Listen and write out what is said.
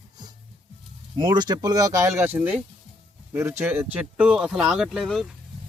3 స్టెప్పులుగా కాయలు కాసింది. మీరు చెట్టు అసలు ఆగట్లేదు.